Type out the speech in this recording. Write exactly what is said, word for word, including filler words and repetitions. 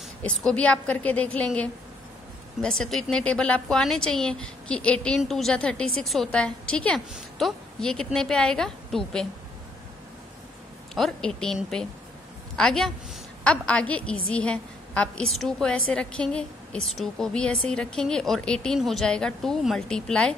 इसको भी आप करके देख लेंगे। वैसे तो इतने टेबल आपको आने चाहिए कि एटीन टू जा थर्टी सिक्स होता है, ठीक है। तो ये कितने पे आएगा, टू पे और एटीन पे आ गया। अब आगे इजी है, आप इस टू को ऐसे रखेंगे, इस टू को भी ऐसे ही रखेंगे और एटीन हो जाएगा टू मल्टीप्लाई।